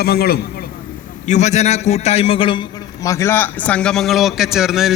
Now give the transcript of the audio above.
സംഗമങ്ങളും യുവജന കൂട്ടായ്മകളും മഹിളാ സംഗമങ്ങളും ഒക്കെ ചേർന്നതിന്.